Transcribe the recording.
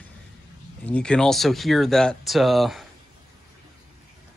And you can also hear that.